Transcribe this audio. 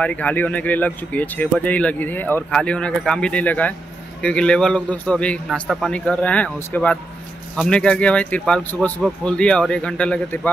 हमारी खाली होने के लिए लग चुकी है, 6 बजे ही लगी थी और खाली होने का काम भी नहीं लगा है क्योंकि लेबर लोग दोस्तों अभी नाश्ता पानी कर रहे हैं। उसके बाद हमने क्या किया भाई, तिरपाल सुबह सुबह खोल दिया और 1 घंटा लगे तिरपाल।